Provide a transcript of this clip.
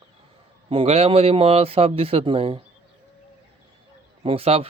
मग गळ्यामध्ये माळ साप दिसत नाही. मग साप.